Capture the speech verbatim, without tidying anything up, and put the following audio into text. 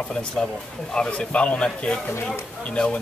Confidence level, obviously following that kick, I mean, you know when.